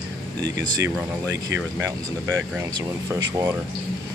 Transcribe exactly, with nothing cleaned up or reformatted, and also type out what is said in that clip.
You can see we're on a lake here with mountains in the background, so we're in fresh water.